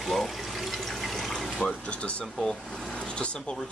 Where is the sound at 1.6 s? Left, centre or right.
Left.